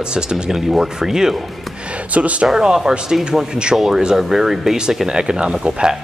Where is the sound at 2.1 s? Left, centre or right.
Right.